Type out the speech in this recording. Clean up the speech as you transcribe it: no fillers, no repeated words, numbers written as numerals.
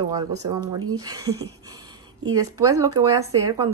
O algo se va a morir. Y después lo que voy a hacer cuando